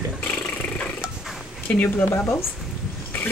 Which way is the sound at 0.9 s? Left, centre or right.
Centre.